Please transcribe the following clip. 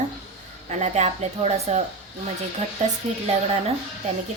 आणि ते आपले थोडंसं म्हणजे घट्टच पीठ लगडानं त्याने की.